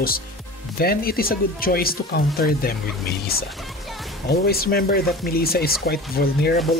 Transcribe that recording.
Then it is a good choice to counter them with Melissa. Always remember that Melissa is quite vulnerable.